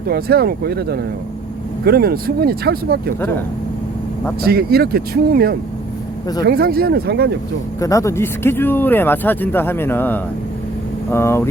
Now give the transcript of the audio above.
동안 세워놓고 이러잖아요. 그러면 수분이 찰 수밖에 없죠. 그래. 맞다. 지금 이렇게 추우면 그래서 평상시에는 상관이 없죠. 나도 네 스케줄에 맞춰진다 하면은 우리.